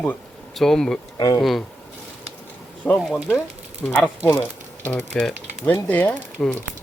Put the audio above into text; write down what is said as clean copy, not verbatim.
சோம்பு. சோம்பு வந்து அரை ஸ்பூனு. ஓகே. வெந்தயம்.